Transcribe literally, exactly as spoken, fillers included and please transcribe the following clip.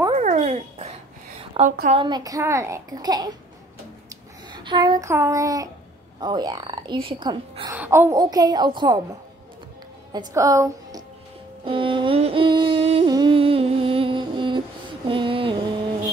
Work. I'll call a mechanic, okay? Hi, mechanic. Oh, yeah, you should come. Oh, okay, I'll come. Let's go. Mm-hmm. Mm-hmm.